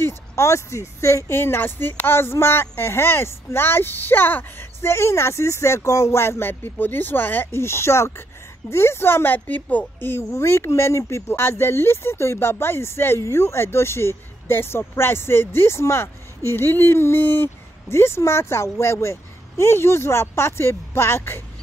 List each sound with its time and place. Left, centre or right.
0.0 s a woman's voice: left